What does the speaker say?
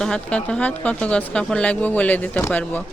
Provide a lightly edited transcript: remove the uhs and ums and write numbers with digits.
হাত কত হাত কত গজ কাপড় লাগবে বলে দিতে পারবো।